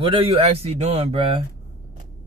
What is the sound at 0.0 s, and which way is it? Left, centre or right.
Speech, right.